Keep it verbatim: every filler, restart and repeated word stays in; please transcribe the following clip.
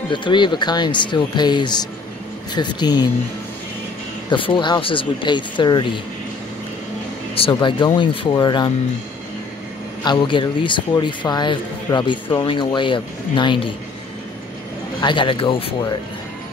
The three of a kind still pays fifteen. The full houses would pay thirty. So by going for it, I'm, I will get at least forty-five, but I'll be throwing away a ninety. I gotta go for it.